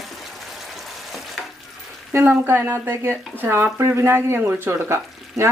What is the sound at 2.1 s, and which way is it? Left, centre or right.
A woman's voice, right.